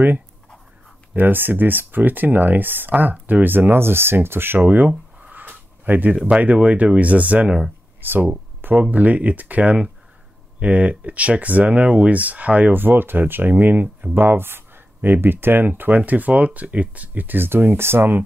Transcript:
The LCD is pretty nice. Ah, there is another thing to show you. I did, by the way, there is a Zener, so probably it can check Zener with higher voltage. I mean above maybe 10, 20 volt, it is doing some.